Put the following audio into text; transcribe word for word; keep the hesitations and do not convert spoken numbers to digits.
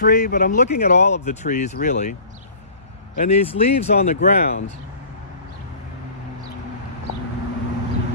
Tree, but I'm looking at all of the trees really. And these leaves on the ground.